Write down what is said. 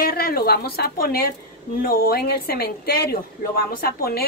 Lo vamos a poner no en el cementerio, lo vamos a poner.